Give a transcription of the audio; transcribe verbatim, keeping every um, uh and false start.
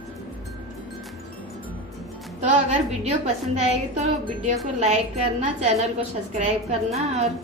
तो अगर वीडियो पसंद आएगी तो वीडियो को लाइक करना, चैनल को सब्सक्राइब करना और।